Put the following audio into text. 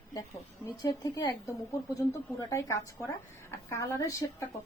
দেখো নিচের থেকে একদম উপর পর্যন্ত পুরোটাই কাজ করা, আর কালারের শেডটা কত।